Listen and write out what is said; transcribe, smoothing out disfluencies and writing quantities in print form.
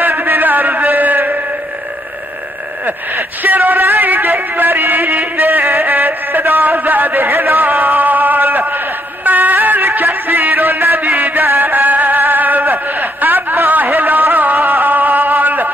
می‌لرزه، چرا رنگت پریده؟ صدا زد هلال، من کسی رو ندیدم اما هلال.